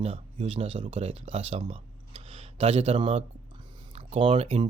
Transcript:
યોજના શરૂ કરાઈ? તો આસામમાં. તાજેતરમાં કોણ?